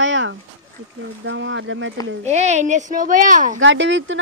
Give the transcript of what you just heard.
ఇట్లా వద్దామా అర్థమైతలేదు. ఏం చేస్తున్నావు భయ్యా? గడ్డి వీక్తున్నా.